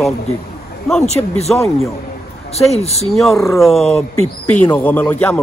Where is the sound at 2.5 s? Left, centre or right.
Left.